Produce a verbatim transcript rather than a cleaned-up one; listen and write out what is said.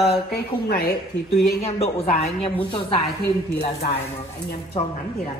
Cái khung này ấy, thì tùy anh em độ dài, anh em muốn cho dài thêm thì là dài, mà anh em cho ngắn thì là.